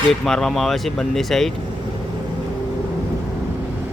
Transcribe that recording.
Plate મારવામાં આવે છે બંને સાઈડ.